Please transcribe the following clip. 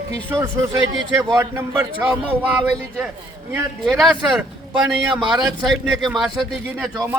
કિશોર society છે, ward number 6માં આવેલી છે. અહીંયા દેરાસર પણ અહીંયા મહારાજ સાહેબને કે મહાસતીજીને ચોમા.